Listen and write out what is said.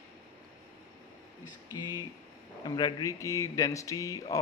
इसकी एम्ब्रॉयडरी की डेंसिटी।